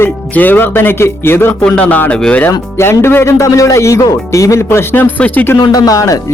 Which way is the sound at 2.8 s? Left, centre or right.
Left.